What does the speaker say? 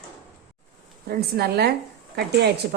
Friends, நல்லா கட்டி ஆயிடுச்சு.